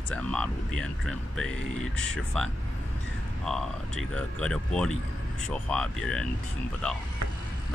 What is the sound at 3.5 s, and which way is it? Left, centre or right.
Speech, centre.